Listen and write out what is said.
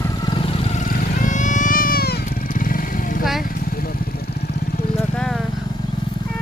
काय? फुलं का?